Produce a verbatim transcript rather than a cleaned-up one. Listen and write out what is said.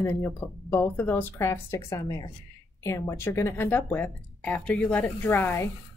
And then you'll put both of those craft sticks on there. And what you're gonna end up with after you let it dry